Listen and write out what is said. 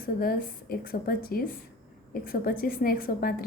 110, 125, 125 ને 135.